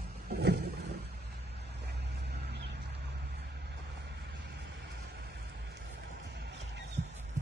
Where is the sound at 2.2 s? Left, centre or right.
Right.